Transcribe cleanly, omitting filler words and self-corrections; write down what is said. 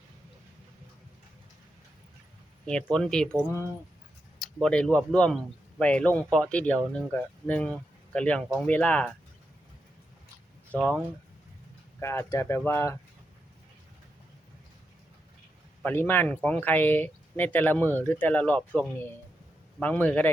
เหตุผลที่ผมบ่ได้รวบรวมไว้ลงเพาะทีเดียว หนึ่งก็เรื่องของเวลา สองก็อาจจะแบบว่า ปริมาณของไข่ในแต่ละมื้อหรือแต่ละรอบช่วงนี้ บางมื้อก็ได้